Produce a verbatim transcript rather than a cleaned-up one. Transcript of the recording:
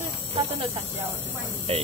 它真的产胶了。哎。